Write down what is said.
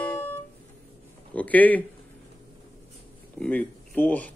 Ok? Tô meio torto.